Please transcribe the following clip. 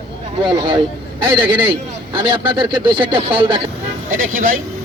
বল হয়। এই দেখেন, এই আমি আপনাদেরকে দুই চারটা ফল দেখা। এটা কি ভাই?